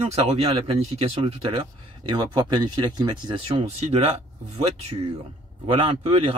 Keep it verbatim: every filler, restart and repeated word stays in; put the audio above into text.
Donc ça revient à la planification de tout à l'heure et on va pouvoir planifier la climatisation aussi de la voiture. Voilà un peu les